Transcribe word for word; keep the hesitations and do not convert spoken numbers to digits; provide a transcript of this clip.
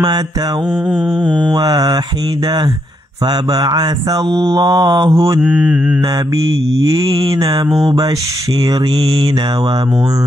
واحدة فبعث الله النبيين مبشرين.